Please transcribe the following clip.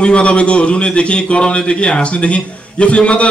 मुभीमा तपाईँको रुनेदेखि कराउनेदेखि हाँस्नेदेखि यो फिल्ममा त।